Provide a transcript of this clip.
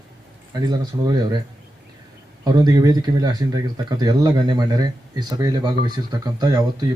ಅನಿಲನ ಸುಣದೋಳಿ ಅವರೇ, ಅವರೊಂದಿಗೆ ವೇದಿಕೆ ಮೇಲೆ ಆಸೀನರಾಗಿರ್ತಕ್ಕಂಥ ಎಲ್ಲ ಗಣ್ಯಮಾನ್ಯರೇ, ಈ ಸಭೆಯಲ್ಲಿ ಭಾಗವಹಿಸಿರ್ತಕ್ಕಂಥ ಯಾವತ್ತೂ ಈ